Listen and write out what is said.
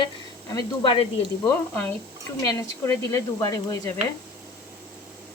আমি দুবারে দিয়ে দিব, একটু ম্যানেজ করে দিলে দুবারে হয়ে যাবে।